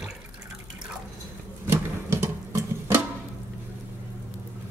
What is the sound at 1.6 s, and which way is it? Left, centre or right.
Music, right.